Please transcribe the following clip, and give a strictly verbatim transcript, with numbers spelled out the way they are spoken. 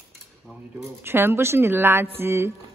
拿回去丢了。全部是你的垃圾。